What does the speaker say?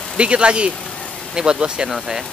Dikit lagi. Ini buat bos channel saya.